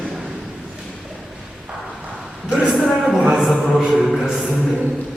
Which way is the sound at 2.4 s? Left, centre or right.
Centre.